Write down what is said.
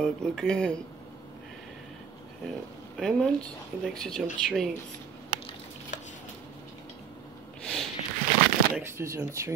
Look at him. Yeah. Hey, Munch? He likes to jump trees. He likes to jump trees.